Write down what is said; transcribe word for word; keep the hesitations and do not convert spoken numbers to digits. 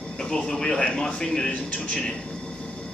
Above the wheel head. My finger isn't touching it.